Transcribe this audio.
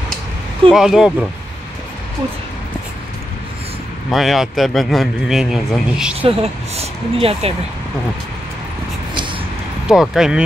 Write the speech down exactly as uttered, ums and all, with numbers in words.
Pa dobro. Ma ja tebe ne bi mijenjao za ništa. Ni ja tebe. To kaj mi.